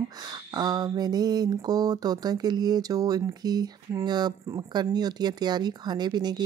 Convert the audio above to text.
मैंने इनको तोतों के लिए जो इनकी करनी होती है तैयारी खाने पीने की।